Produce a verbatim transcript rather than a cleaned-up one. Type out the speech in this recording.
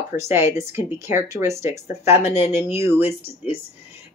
per se. This can be characteristics. The feminine in you is, is,